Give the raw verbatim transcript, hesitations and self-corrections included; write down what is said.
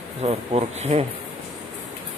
Vamos a ver por qué.